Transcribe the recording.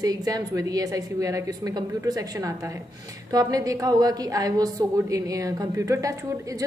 Exams हुए थे ESIC वगैरह के, उसमें कंप्यूटर सेक्शन आता है, तो आपने देखा होगा कि I was so good in computer, touch wood.